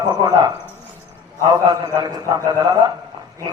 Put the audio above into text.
తప్పకుండా అవకాశం కల్పిస్తాం పెద్దలారా.